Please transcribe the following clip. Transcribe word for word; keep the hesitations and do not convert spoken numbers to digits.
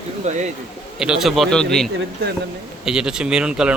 এটা হচ্ছে bottle green, এই যেটা হচ্ছে মেরুন কালার।